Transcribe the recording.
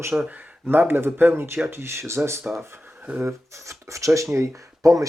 Muszę nagle wypełnić jakiś zestaw wcześniej.